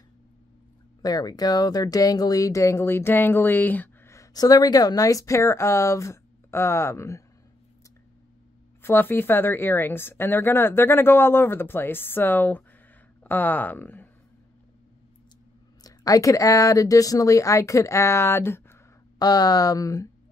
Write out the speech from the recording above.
There we go. They're dangly, dangly, dangly. So there we go. Nice pair of fluffy feather earrings, and they're gonna go all over the place. So I could add, additionally, I could add